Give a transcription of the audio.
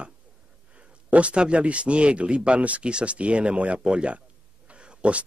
Ostavlja li snijeg libanski sa stijene moja polja?